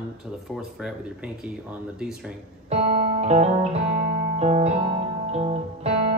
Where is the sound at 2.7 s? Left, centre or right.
Right.